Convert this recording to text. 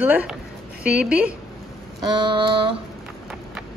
Phoebe.